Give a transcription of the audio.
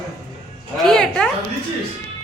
কি এটা?